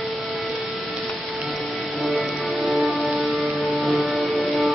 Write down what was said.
(no speech)